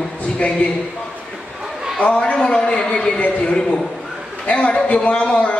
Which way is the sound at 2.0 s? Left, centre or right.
Left.